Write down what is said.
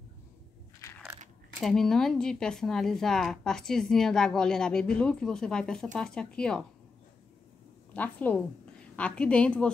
Terminando de personalizar a partezinha da golinha da Baby Look, você vai pra essa parte aqui, ó, da flor. Aqui dentro.